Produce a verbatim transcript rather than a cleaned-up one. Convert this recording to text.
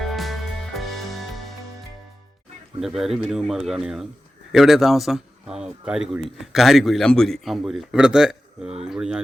എന്റെ പേര് വിനുകുമാർ കാണിയാണ്. എവിടെ താമസം? ആ, കാരിക്കുഴി. കാരിക്കുഴി, അമ്പൂരി. അമ്പൂരി. ഇവിടുത്തെ ഏഹ് ഇവിടെ ഞാൻ.